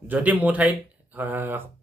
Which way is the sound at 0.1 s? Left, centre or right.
Right.